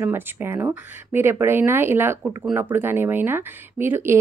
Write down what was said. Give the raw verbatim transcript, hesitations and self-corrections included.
మర్చిపోయాను. మీరు ఎప్పుడైనా ఇలా కుట్టుకున్నప్పుడు కానీ ఏమైనా మీరు ఏ